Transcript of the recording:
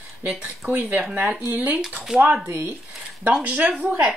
Le tricot hivernal, il est 3D. Donc, je vous rappelle.